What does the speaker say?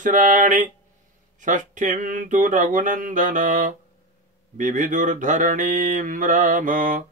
षष्ठीं तु रघुनन्दन बिभिदुर्धरणीं राम।